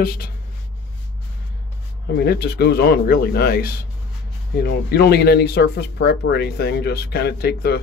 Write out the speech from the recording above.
I mean, it just goes on really nice. You know, you don't need any surface prep or anything. Just kind of take the